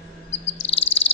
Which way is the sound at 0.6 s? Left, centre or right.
Left.